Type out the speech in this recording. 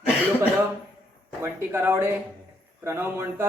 Bablu Kadam, Bunty Karawade, Pranav Mondkar.